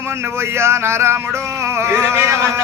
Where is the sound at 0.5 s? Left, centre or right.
Right.